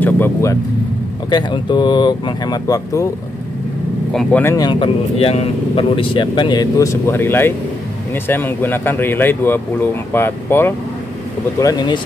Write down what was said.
Coba buat. Oke, untuk menghemat waktu, komponen yang perlu disiapkan yaitu sebuah relay. Ini saya menggunakan relay 24 volt. Kebetulan ini.